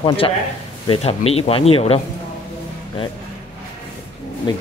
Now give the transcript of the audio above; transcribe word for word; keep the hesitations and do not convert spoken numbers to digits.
Quan trọng về thẩm mỹ quá nhiều đâu. Đấy. Mình.